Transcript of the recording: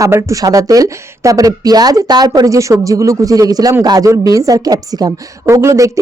আবার একটু সাদা তেল, তারপরে পেঁয়াজ, তারপরে যে সবজিগুলো কুচিয়ে রেখেছিলাম গাজর, বিনস আর ক্যাপসিকাম, ওগুলো দেখতে।